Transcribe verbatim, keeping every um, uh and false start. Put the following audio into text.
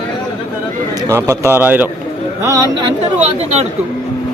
നാൽപ്പത്താറായിരം. ആ, എന്റെ ഒരു വാക്ക് ഞാൻ എടുത്തു.